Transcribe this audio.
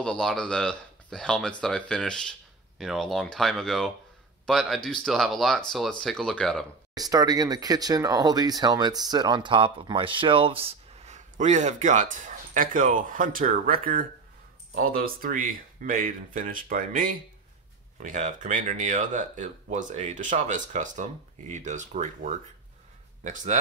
A lot of the helmets that I finished, you know, a long time ago, but I do still have a lot, so let's take a look at them. Starting in the kitchen, all these helmets sit on top of my shelves. We have got Echo, Hunter, Wrecker, all those three made and finished by me. We have Commander Neo, that it was a DeChavez custom. He does great work. Next to that,